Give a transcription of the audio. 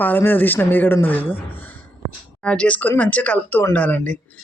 పాల మీద తీసిన మీగడ ఉన్నది కదా, యాడ్ చేసుకొని మంచిగా కలుపుతూ ఉండాలండి.